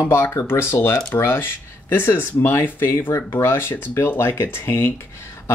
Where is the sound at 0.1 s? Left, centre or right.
Left.